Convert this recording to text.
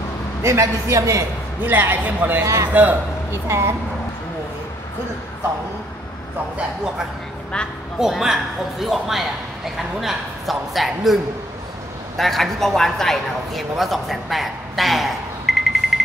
นี่แมกนีเซียมนี่ นี่ rare item เขาเลยเซนเซอร์ กี่แสน ชั่วโมงนี้ขึ้น200,000บวกอะ เห็นปะ ผมอะผมซื้อออกใหม่อะไอ้คันนู้นอะ201,000แต่คันที่ประวานใส่นะเขาเคลมกันว่า280,000แต่